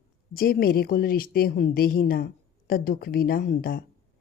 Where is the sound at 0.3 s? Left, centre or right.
Left.